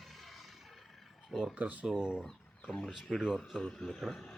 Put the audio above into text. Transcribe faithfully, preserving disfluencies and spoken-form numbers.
Workers complete స్పీడ్గా work జరుగుతుంది ఇక్కడ.